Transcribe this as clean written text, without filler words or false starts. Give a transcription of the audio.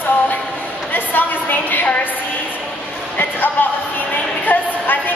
So this song is named Heresy. It's about a feeling because I think.